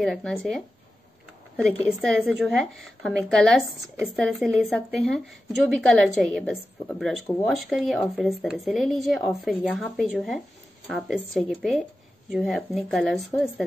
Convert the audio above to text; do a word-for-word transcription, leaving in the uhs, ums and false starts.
रखना चाहिए। तो देखिए इस तरह से जो है हमें कलर्स इस तरह से ले सकते हैं, जो भी कलर चाहिए बस ब्रश को वॉश करिए और फिर इस तरह से ले लीजिए। और फिर यहाँ पे जो है आप इस जगह पे जो है अपने कलर्स को इस तरह।